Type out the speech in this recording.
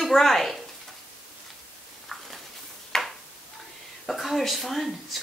Bright. But color's fun.